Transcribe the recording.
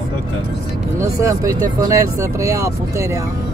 Doctor. Îl lăsăm pe Ștefanel să preia puterea.